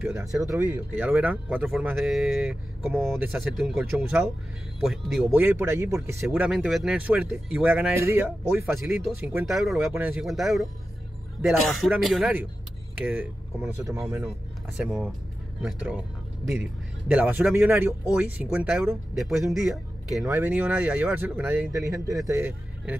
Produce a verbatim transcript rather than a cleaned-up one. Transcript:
De hacer otro vídeo, que ya lo verán, cuatro formas de cómo deshacerte de un colchón usado, pues digo, voy a ir por allí porque seguramente voy a tener suerte y voy a ganar el día, hoy facilito, cincuenta euros, lo voy a poner en cincuenta euros, de la basura millonario, que como nosotros más o menos hacemos nuestro vídeo. De la basura millonario, hoy cincuenta euros, después de un día que no ha venido nadie a llevárselo, que nadie es inteligente en este, en